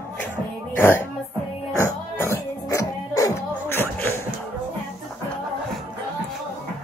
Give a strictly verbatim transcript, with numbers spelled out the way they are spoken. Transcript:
Baby, I'ma say your aura is incredible. You don't have to go, go.